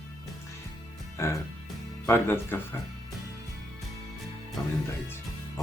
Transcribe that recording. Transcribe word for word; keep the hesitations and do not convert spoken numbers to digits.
E, Bagdad Cafe. Pamiętajcie.